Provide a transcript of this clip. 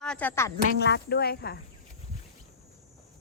ก็จะตัดแมงลักด้วยค่ะ